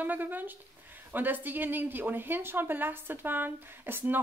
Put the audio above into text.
Gewünscht und dass diejenigen, die ohnehin schon belastet waren, es noch